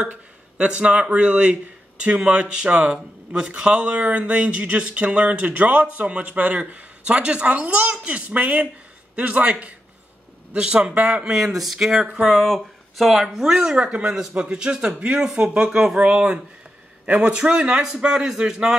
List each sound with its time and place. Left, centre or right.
0.0 s a man's voice: right